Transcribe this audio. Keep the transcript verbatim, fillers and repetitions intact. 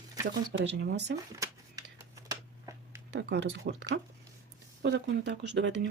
Закон збереження маси. Така розгортка. По закону також доведення.